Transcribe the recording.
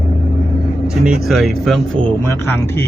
ที่นี่เคยเฟื่องฟูเมื่อครั้งที่